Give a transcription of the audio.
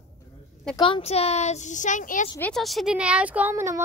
Dan komt, ze zijn eerst wit als ze er niet uitkomen, dan